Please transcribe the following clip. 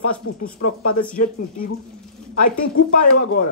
Faço por tu, se preocupar desse jeito contigo. Aí tem culpa eu agora.